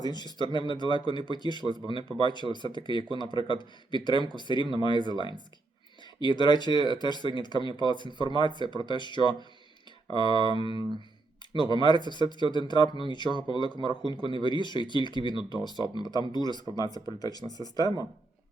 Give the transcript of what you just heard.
З іншої сторони, вони далеко не потішились, бо вони побачили все-таки, яку, наприклад, підтримку все рівно має Зеленський. І, до речі, теж сьогодні така мені попалася інформація про те, що ну, в Америці все-таки один Трамп, ну, нічого по великому рахунку не вирішує, тільки він одноособно, бо там дуже складна ця політична система.